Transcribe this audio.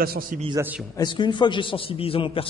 La sensibilisation. Est-ce qu'une fois que j'ai sensibilisé mon personnel,